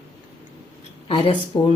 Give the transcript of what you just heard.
അര സ്പൂൺ.